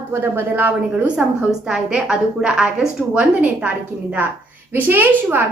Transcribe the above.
ಮಹತ್ವದ ಬದಲಾವಣೆಗಳು ಸಂಭವಿಸ್ತಾ ಇದೆ. ಅದು ಕೂಡ ಆಗಸ್ಟ್ 1ನೇ ತಾರೀಕಿನಿಂದ. ವಿಶೇಷವಾಗಿ.